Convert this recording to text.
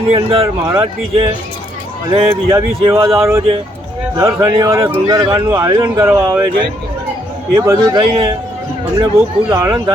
ની અંદર મહારાજ બી છે અને બીજા બી સેવાદારો છે. દર શનિવારે સુંદરકાંડનું આયોજન કરવા આવે છે. એ બધું થઈને અમને બહુ ખૂબ આનંદ થાય.